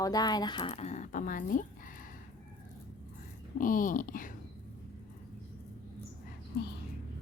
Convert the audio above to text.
ได้นะคะประมาณนี้ นี่ นี่